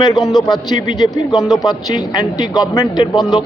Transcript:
এর গন্ধ পাচ্ছি, বিজেপির গন্ধ পাচ্ছি, অ্যান্টি গভর্নমেন্টের গন্ধ।